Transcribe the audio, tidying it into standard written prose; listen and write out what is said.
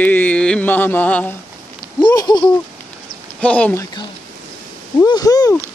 Hey, mama. Woohoo! Oh my God. Woohoo!